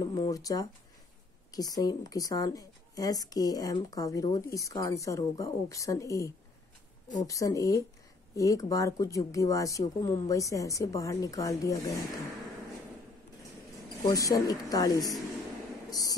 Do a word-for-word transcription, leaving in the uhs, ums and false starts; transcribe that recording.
मोर्चा, किसान एस के एम का विरोध। इसका आंसर होगा option A. Option A, एक बार कुछ झुग्गी वासियों को मुंबई शहर से बाहर निकाल दिया गया था। क्वेश्चन इकतालीस।